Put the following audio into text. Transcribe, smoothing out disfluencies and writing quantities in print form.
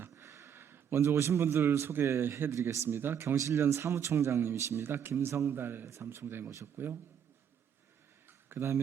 먼저 오신 분들 소개해드리겠습니다. 경실련 사무총장님이십니다. 김성달 사무총장님 오셨고요. 그 다음에